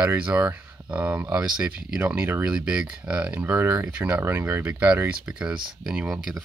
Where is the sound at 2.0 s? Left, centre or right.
Right.